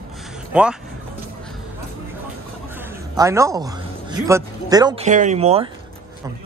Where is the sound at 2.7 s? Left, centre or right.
Centre.